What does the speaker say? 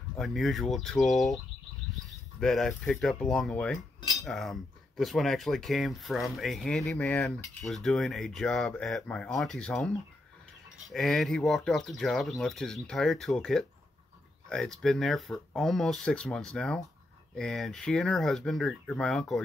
Unusual tool that I've picked up along the way. This one actually came from a handyman was doing a job at my auntie's home, and he walked off the job and left his entire toolkit. It's been there for almost 6 months now, and she and her husband, or my uncle,